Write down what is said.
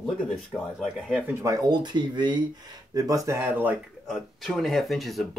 Look at this, guys, like a half inch. My old TV, it must have had like 2.5 inches of